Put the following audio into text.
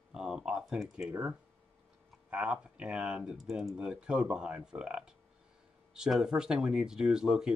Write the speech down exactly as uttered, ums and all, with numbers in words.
um, Authenticator app and then the code behind for that. So the first thing we need to do is locate